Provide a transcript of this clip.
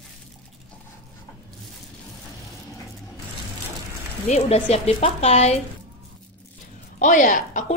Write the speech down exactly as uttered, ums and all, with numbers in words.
Ini udah siap dipakai. Oh ya, aku